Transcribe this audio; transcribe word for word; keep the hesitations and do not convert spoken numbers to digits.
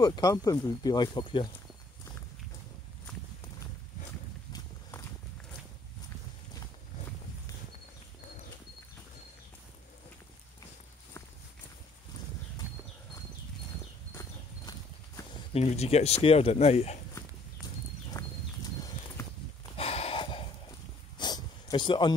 What camping would be like up here? I mean, would you get scared at night? It's the